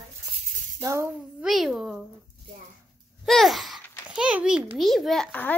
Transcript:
The river. Yeah. Can't we river?